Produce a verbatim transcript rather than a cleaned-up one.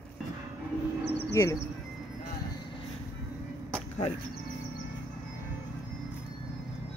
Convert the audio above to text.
गेले खाली.